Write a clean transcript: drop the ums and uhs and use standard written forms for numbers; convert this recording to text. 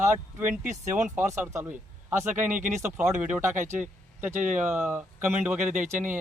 हा 27 फॉर चालू आहे. असं काही नाही की नुसतं फ्रॉड व्हिडिओ टाकायचे, त्याचे कमेंट वगैरे द्यायचे नाही.